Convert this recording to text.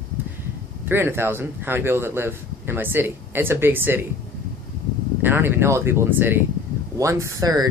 300,000, how many people that live in my city? It's a big city. And I don't even know all the people in the city. 1/3.